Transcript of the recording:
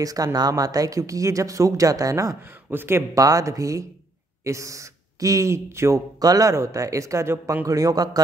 इसका नाम आता है क्योंकि ये जब सूख जाता है ना उसके बाद भी इसकी जो कलर होता है, इसका जो पंखुड़ियों का।